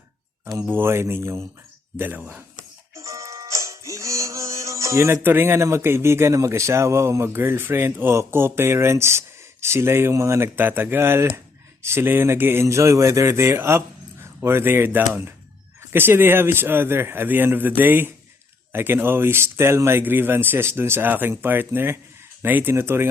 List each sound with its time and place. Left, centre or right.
0.7 s speech: right
2.9 s music: right
5.2 s speech: right